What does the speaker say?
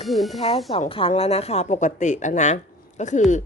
คืนแค่2ครั้งแล้วนะคะ ปกติแล้วนะ ก็คือ